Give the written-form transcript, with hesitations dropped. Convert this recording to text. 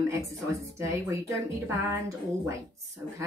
Exercises today where you don't need a band or weights, okay?